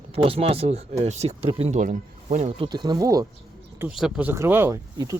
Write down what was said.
Пластмасових всіх припіндолін. Поняв? Тут їх не було, тут все позакривали і тут.